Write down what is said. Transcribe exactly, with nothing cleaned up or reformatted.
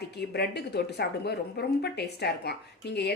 ப்ரெட்டுக்கு தொட்டு சாப்பிடும்போது ரொம்ப ரொம்ப டேஸ்ட்டாக இருக்கும். நீங்கள்.